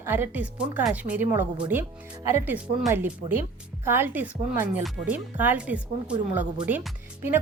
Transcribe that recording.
1/2 teaspoon Kashmiri മുളക് പൊടി, 1/2 teaspoon മല്ലിപ്പൊടി, 1/4 ടീസ്പൂൺ മഞ്ഞൾപ്പൊടി, 1/4 ടീസ്പൂൺ കുരുമുളക് പൊടി, പിന്നെ